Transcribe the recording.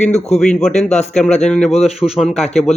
কিন্তু খুবই ইম্পর্টেন্ট। তো আজকে আমরা জেনে নেব যে শোষণ কাকে বলে।